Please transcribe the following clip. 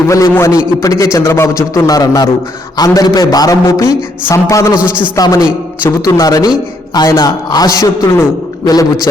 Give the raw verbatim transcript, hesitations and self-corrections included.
ఇవ్వలేము అని ఇప్పటికే చంద్రబాబు చెబుతున్నారన్నారు. అందరిపై భారం మోపి సంపాదన సృష్టిస్తామని చెబుతున్నారని ఆయన ఆశయోక్తులను వెల్లబుచ్చారు.